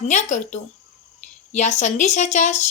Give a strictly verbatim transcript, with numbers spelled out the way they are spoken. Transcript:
आज्ञा करतो. या संदेशाच्या.